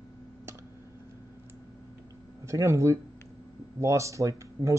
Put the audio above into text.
I think I'm lost like most